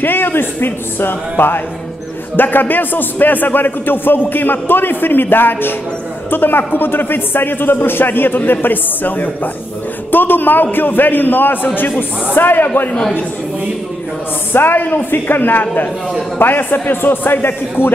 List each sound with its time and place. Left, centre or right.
0.0 s a man's voice: left
14.5 s a man's voice: left